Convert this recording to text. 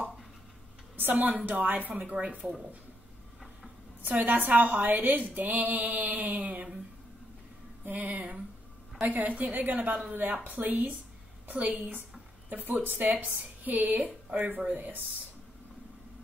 Someone died from a great fall. So that's how high it is. Damn. Damn. Okay, I think they're gonna battle it out. Please, please, the footsteps here over this.